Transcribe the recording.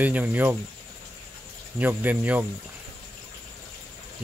Yung niyog. Niyog din niyog.